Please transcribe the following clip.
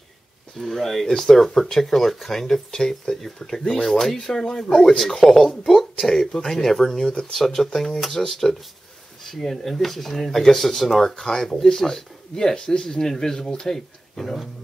Right. Is there a particular kind of tape that you particularly like? These are library Oh, it's tapes. called book tape. I Book tape. never knew that such a thing existed. See, and this is an I guess it's an archival type. Yes, this is an invisible tape, you know.